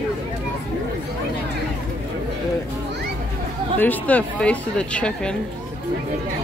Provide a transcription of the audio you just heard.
There's the face of the chicken.